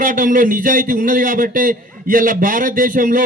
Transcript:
పోరాటంలో నిజాయితీ ఉన్నది కాబట్టి ఇలా భారతదేశంలో.